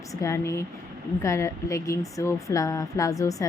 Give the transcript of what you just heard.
కానీ ఇంకా leggings, palazzos.